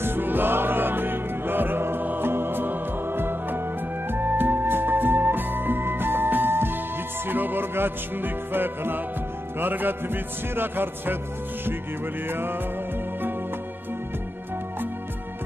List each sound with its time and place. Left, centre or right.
0.0 s music: right
12.3 s music: right